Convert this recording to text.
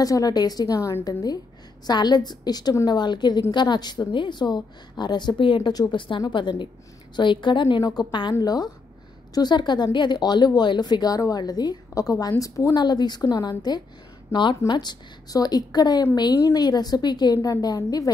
చాలా టేస్టీగా ఉంటుంది. సాలెడ్స్ ఇష్టం ఉన్న వాళ్ళకి ఇది ఇంకా నచ్చుతుంది. సో ఆ రెసిపీ ఏంటో చూపిస్తాను, పదండి. సో ఇక్కడ నేను ఒక ప్యాన్లో చూసారు కదండి, అది ఆలివ్ ఆయిల్ ఫిగారో వాళ్ళది, ఒక 1 స్పూన్ అలా తీసుకున్నాను అంతే, not much. So ఇక్కడ మెయిన్ ఈ రెసిపీకి ఏంటంటే అండి,